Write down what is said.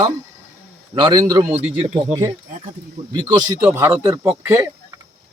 নরেন্দ্র মোদীজির পক্ষে, বিকশিত ভারতের পক্ষে।